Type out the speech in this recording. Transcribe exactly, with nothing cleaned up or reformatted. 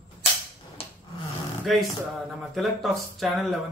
Guys, நம்ம Tilak tax சேனல்ல வந்து.